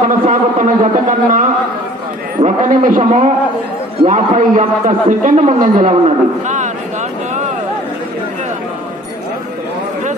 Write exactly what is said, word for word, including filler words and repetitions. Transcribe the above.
కొనసాగుతున్న జత కన్నా ఒక నిమిషము యాభై ఒక్క సెకండ్ ముందంజలో ఉన్నది.